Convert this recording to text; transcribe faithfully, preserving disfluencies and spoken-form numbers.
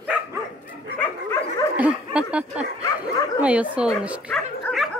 Мое солнышко.